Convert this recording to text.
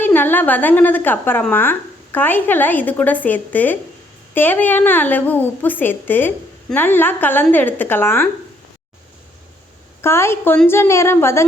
நல்லா வதங்கினதுக்கு அப்புறமா காய்களை இது கூட சேர்த்து தேவையான அளவு உப்பு சேர்த்து நல்லா கலந்து எடுத்துக்கலாம். காய் கொஞ்ச நேரம்.